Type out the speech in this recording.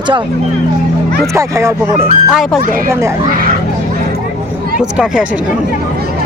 চল ফুচকা খাই অল্প করে, আয় পাশ দে, এখান দিয়ে আয়, ফুচকা খেয়ে আসি।